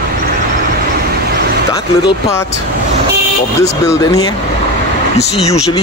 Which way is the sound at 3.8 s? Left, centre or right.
Centre.